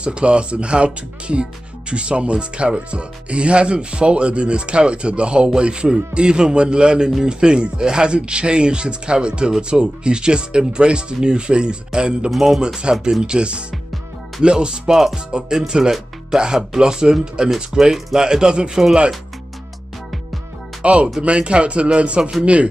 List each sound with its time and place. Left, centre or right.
0.0 s speech: right
12.3 s speech: centre
12.6 s speech: right
20.8 s speech: right